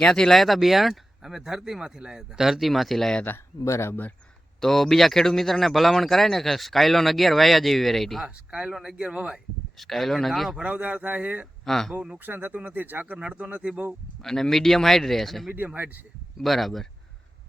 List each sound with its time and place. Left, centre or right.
0.0 s a man's voice: centre
3.6 s speech: left
3.8 s speech: left
4.6 s a man's voice: centre
8.4 s a man's voice: centre
9.7 s a man's voice: centre
10.6 s speech: right
11.6 s speech: centre
12.2 s speech: right
13.1 s speech: right
14.3 s speech: centre
15.5 s speech: right
16.4 s a man's voice: centre